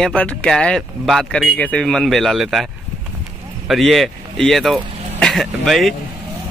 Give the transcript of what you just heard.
पर क्या है, बात करके कैसे भी मन बहला लेता है। और ये तो भाई।